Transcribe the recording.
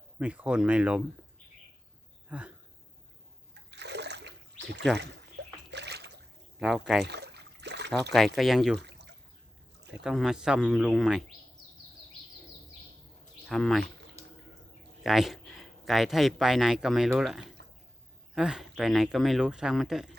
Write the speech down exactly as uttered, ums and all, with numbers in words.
ไม่โค่นไม่ล้ม สุดยอด เล้าไก่ เล้าไก่ก็ยังอยู่ แต่ต้องมาซ่อมลุงใหม่ ทำใหม่ ไก่ ไก่ไทยไปไหนก็ไม่รู้ละ เอ้ยไปไหนก็ไม่รู้ช่างมันเถอะ